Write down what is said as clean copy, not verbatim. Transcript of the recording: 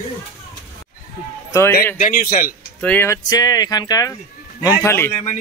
তো Then you sell. তো এই হচ্ছে এখানকার মুমফালি।